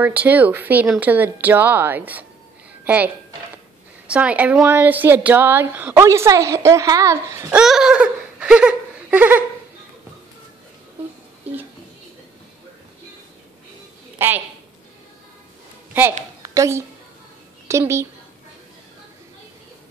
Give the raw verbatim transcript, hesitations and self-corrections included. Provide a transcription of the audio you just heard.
Number two, feed them to the dogs. Hey, Sonic, ever wanted to see a dog? Oh, yes, I have. Hey. Hey, doggy. Timby.